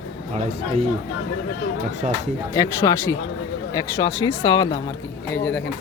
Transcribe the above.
250, এই 180। 180, 180 চাওয়া দাম আর কি। এই যে দেখেন।